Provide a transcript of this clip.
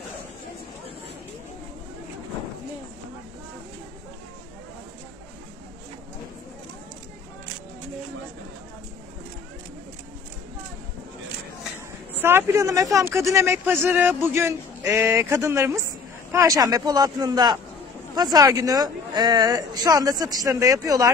Serpil Hanım efendim, Kadın Emek Pazarı bugün kadınlarımız Perşembe Polatlı'nın da pazar günü şu anda satışlarını da yapıyorlar.